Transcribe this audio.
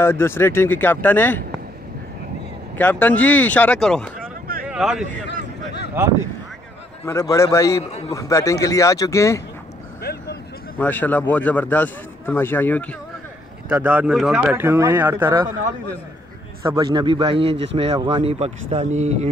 दूसरे टीम के कैप्टन है। कैप्टन जी इशारा करो। मेरे बड़े भाई बैटिंग के लिए आ चुके हैं। माशाल्लाह बहुत ज़बरदस्त तमाशाइयों की तादाद में लोग बैठे हुए हैं हर तरफ। सब अजनबी भाई हैं जिसमें अफ़गानी, पाकिस्तानी।